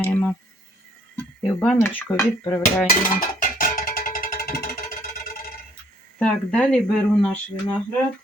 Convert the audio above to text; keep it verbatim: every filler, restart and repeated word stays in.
І в баночку відправляємо. Так, далі беру наш виноград.